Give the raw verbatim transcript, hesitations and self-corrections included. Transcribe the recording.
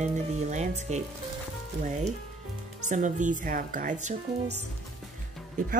In the landscape way. Some of these have guide circles. They probably